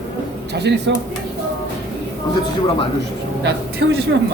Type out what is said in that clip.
자신 있어? 언제 뒤집으라면 알려주십시오. 야, 태우지만.